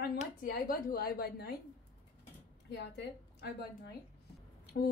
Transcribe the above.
مالتي iPad هو iPad 9، هياته iPad 9.